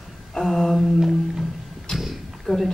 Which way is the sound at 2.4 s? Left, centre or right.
Centre.